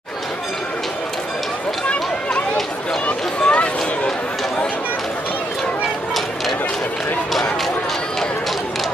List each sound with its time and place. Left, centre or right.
3.1 s run: left